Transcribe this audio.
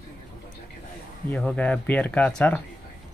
ये हो गया बेर का अचार।